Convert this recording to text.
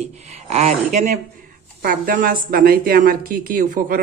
আর এখানে পাবদা মাছ বানাইতে আমার কি কি উপকরণ।